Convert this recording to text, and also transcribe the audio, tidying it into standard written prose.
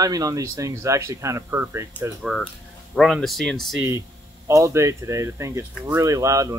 Timing on these things is actually kind of perfect because we're running the CNC all day today. The thing gets really loud.